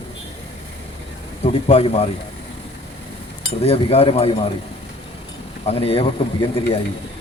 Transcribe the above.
തുടിപ്പായി മാറി, ഹൃദയവികാരമായി മാറി, അങ്ങനെ ഏവർക്കും പ്രിയങ്കരിയായി.